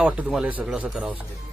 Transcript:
वाटतं तुम्हाला हे सगळं असं करावं असं?